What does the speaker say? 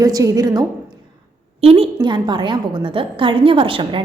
ചെയ്തിരുന്നു. ഇനി ഞാൻ പറയാൻ പോകുന്നത് കഴിഞ്ഞ വർഷം.